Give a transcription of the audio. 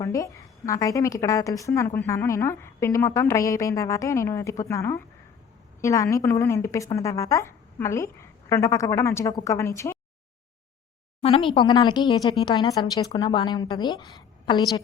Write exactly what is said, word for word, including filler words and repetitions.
నాకైతే మీకు ఇక్కడ తెలుస్తుంది అనుకుంటున్నాను. నేను పిండి మొత్తం డ్రై అయిపోయిన తర్వాతే నేను తిప్పుతున్నాను. ఇలా అన్ని పునుగులు నేను తిప్పేసుకున్న తర్వాత మళ్ళీ రెండో పక్క కూడా మంచిగా కుక్ అవ్వనిచ్చి మనం ఈ పొంగనాలకి ఏ చట్నీతో అయినా సర్వ్ చేసుకున్నా బాగానే ఉంటుంది. పల్లీ చట్నీ.